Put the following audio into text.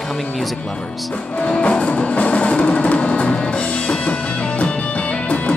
Coming music lovers.